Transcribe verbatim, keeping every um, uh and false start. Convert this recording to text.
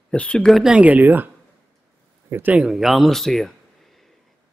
E, su gökten geliyor. Gökten geliyor. Yağmur suyu.